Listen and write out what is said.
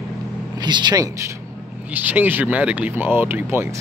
He's changed. He's changed dramatically from all 3 points.